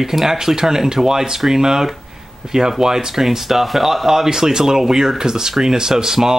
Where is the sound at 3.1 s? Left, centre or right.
Centre.